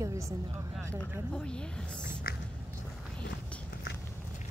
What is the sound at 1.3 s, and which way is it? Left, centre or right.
Speech, centre.